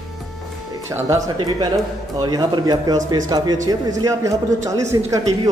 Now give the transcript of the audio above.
एक शानदार सा टीवी पैनल, और यहाँ पर भी आपके पास स्पेस काफ़ी अच्छी है। तो इसलिए आप यहाँ पर जो 40 इंच का टीवी